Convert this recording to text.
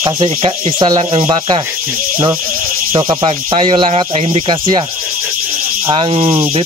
Kasi isa lang ang baka, no? So kapag tayo lahat ay hindi kasya, ang